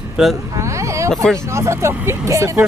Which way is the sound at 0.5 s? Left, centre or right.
Right.